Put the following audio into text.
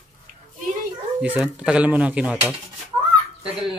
Jason, patagal mo na kinuha to? Tagal.